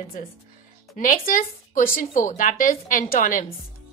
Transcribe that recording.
Next is question 4, that is antonyms.